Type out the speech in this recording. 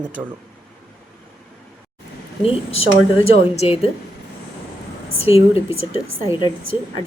വന്നിട്ടുള്ളൂ. ഇനി shoulder join ചെയ്ത് സ്ലീവ് പിടിപ്പിച്ചിട്ട് സൈഡ് അടിച്ച്.